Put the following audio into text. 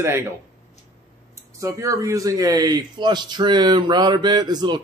Angle. So if you're ever using a flush trim router bit, this little